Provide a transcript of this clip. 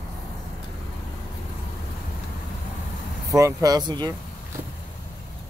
Front passenger.